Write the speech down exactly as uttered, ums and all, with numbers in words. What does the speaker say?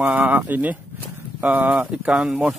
Ini uh, ikan monster.